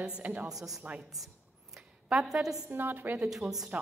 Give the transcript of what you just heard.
And also slides. But that is not where the tool stops.